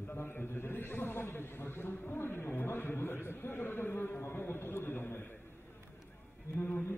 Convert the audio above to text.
Des années 70. Voici donc pour le numéro 22, la victoire de la On va voir au trot désormais. Et.